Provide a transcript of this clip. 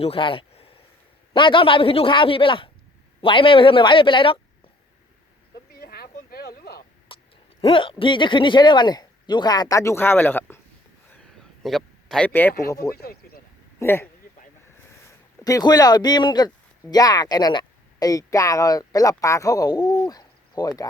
ยูคาเลย นายตอนบ่ายไปขึ้นยูคาพี่ไปล่ะ ไหวไหมไม่ไหวไม่เป็นไรดอก แล้วมีหาคนไปหรือเปล่า เฮ้ยพี่จะขึ้นนี่ใช้ได้วันนี่ยูคาตัดยูคาไปแล้วครับ นี่ครับไถเป๊ปลูกข้าวโพด เนี่ย พี่คุยแล้วบีมันก็ยากไอ้นั่นน่ะไอ้กาก็ไปรับปากเขาก็โอ้โหไอ้กา